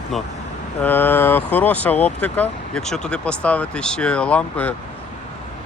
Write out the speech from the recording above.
Хороша оптика, якщо туди поставити ще лампи.